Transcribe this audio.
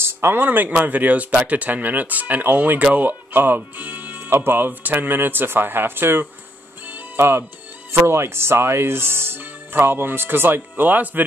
I want to make my videos back to 10 minutes and only go above 10 minutes if I have to, for like size problems, because like the last video.